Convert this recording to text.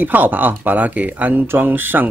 泡吧啊，把它给安装上。